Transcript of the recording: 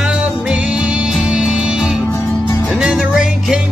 Of me. And then the rain came.